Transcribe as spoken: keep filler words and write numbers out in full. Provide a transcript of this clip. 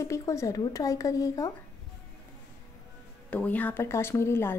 Recipe को ज़रूर try करिएगा। तो यहाँ पर काश्मीरी लाल।